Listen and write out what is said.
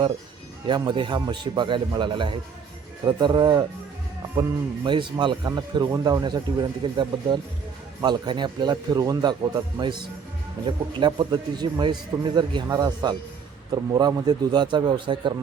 यामध्ये ह्या म्हशी बघायला मिळालेल्या आहेत. खरं तर आपण म्हैस मालकांना फिरवून दावण्यासाठी विनंती केली, त्याबद्दल मालकाने आपल्याला फिरवून दाखवतात म्हैस. म्हणजे कुठल्या पद्धतीची म्हैस तुम्ही जर घेणार असाल तर मुरामध्ये दुधाचा व्यवसाय करणार.